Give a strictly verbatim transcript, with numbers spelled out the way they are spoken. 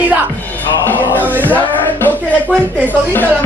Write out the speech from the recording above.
Vida. Y es la verdad, o que le cuente todita la